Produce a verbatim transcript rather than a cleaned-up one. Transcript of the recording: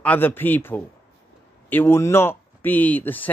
other people. It will not be the same.